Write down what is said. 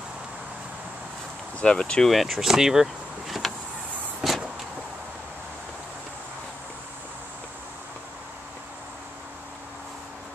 Does have a 2-inch receiver.